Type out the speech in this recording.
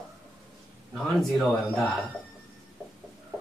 நான் ஜீரோவாக இருந்தால்.